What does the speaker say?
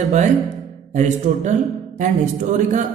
By Aristotle and Historica.